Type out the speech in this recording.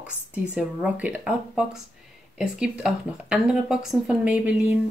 Diese Rock It Out Box. Es gibt auch noch andere Boxen von Maybelline.